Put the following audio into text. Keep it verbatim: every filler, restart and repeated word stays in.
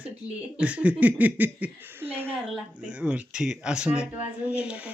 सुटली, लय गार लागते. बरं, ठीक आहे, असू दे. आठ वाजून गेले.